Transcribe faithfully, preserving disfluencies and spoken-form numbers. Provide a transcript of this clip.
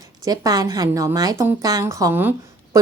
เจ๊ปานหั่นหน่อไม้ตรงกลางของ